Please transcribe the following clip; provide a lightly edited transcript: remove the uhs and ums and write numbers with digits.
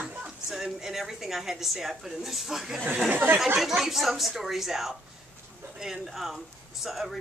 So, and everything I had to say I put in this book. I did leave some stories out. And so a